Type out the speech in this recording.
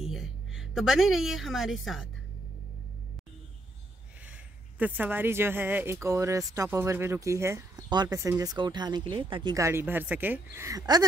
है। तो बने रहिए हमारे साथ। तो सवारी जो है एक और स्टॉप ओवर पे रुकी है और पैसेंजर्स को उठाने के लिए, ताकि गाड़ी भर सके।